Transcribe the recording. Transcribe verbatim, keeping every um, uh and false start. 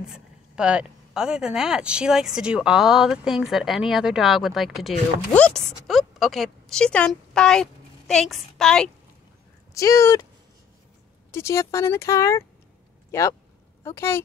But other than that, she likes to do all the things that any other dog would like to do. Whoops! Oop, okay, she's done. Bye. Thanks. Bye. Jude, did you have fun in the car? Yep. Okay.